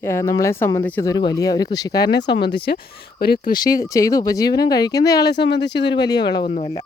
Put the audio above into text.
നമ്മളെ സംബന്ധിച്ച് ഇതൊരു വലിയ, ഒരു കൃഷിക്കാരനെ സംബന്ധിച്ച്, ഒരു കൃഷി ചെയ്ത് ഉപജീവനം കഴിക്കുന്നയാളെ സംബന്ധിച്ച് ഇതൊരു വലിയ വിളവൊന്നുമല്ല.